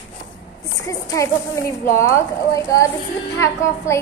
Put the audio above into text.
This is type of a mini vlog. Oh my god, this is a pack of like.